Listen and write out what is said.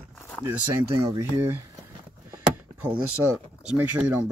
Do the same thing over here. Pull this up. Just make sure you don't